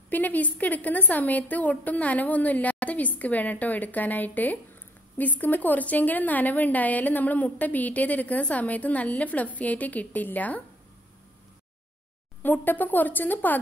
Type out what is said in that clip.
പിന്നെ വിസ്ക് എടുക്കുന്ന സമയത്ത് ഒട്ടും നനവൊന്നും ഇല്ലാത്ത വിസ്ക് വേണം കേട്ടോ എടുക്കാനായിട്ട്. വിസ്കുമ്പോൾ കുറച്ചെങ്കിലും നനവുണ്ടായാലും നമ്മൾ മുട്ട ബീറ്റ് ചെയ്തെടുക്കുന്ന സമയത്ത് നല്ല ഫ്ലഫി ആയിട്ട് കിട്ടില്ല. മുട്ടപ്പം കുറച്ചൊന്ന്